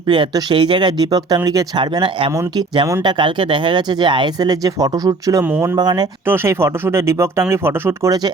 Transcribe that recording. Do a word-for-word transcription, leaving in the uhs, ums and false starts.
Player, তো সেই জায়গায় দীপক তাংড়িকে ছাড়বে না। এমনকি যেমনটা কালকে দেখা গেছে যে আইএসএল এর যে ফটোশ্যুট ছিল মোহনবাগানে, তো সেই ফটোশ্যুটে দীপক টাংরি ফটোশ্যুট করেছে।